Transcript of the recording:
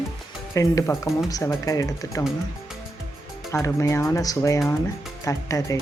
ரெண்டு பக்கமும் செவக்க எடுத்துட்டோம்னா அருமையான சுவையான தட்டை.